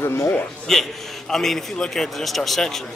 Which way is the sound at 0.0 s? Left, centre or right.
Left.